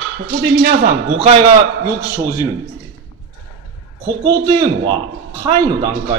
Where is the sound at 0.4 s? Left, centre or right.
Right.